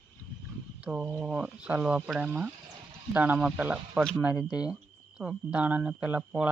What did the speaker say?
તો ચાલો આપણે એમાં દાણામાં પહેલાં પટ મારી દઈએ. તો દાણાને પહેલાં પોળા.